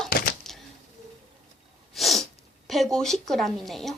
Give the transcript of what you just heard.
150g이네요.